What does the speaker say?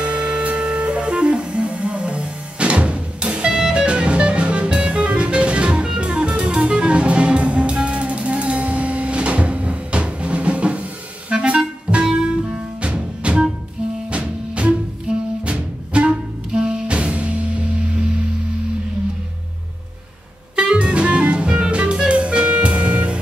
(no speech)